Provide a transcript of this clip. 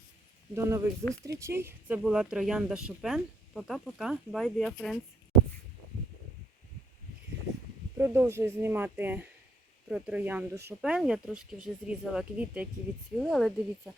До нових зустрічей. Це була троянда Шопен. Пока-пока. Bye, dear friends. Продовжую знімати про троянду Шопен. Я трошки вже зрізала квіти, які відцвіли, але дивіться,